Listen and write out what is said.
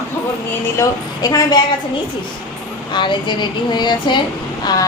কাপড় নিয়ে নিল, এখানে ব্যাগ আছে, নিয়েছিস? আর এই যে রেডি হয়ে গেছে। আর।